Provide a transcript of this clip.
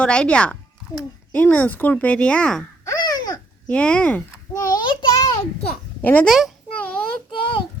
ஒரு ஐடியா. நீனு ஸ்கூல் போயிறியா? ஏன்? என்னது?